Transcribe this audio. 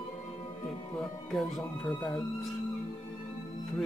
It goes on for about 3